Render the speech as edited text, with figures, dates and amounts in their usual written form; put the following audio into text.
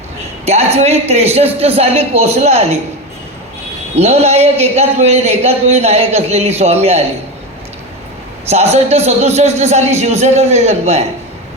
त्याचवेळी 63 साली कोसला आली. न नायक एकाच वेळी नायक असलेली स्वामी आली. 66-67 साली शिवसेनेचा जन्म आहे.